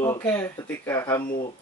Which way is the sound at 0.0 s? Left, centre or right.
Centre.